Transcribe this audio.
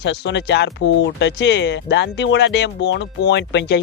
604 ફૂટ છે. દાંતીવાડા ડેમ 92.85.